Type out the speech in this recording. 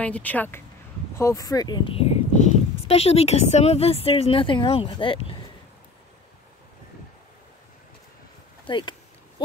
Going to chuck whole fruit into here. Especially because some of this, there's nothing wrong with it. Like,